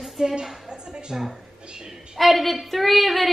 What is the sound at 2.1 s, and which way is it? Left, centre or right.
A woman's voice, centre.